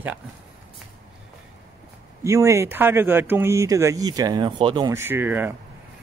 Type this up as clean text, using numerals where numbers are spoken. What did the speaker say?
下，因为他这个中医这个义诊活动是。